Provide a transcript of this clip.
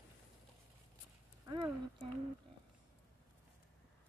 I'm gonna leave them this.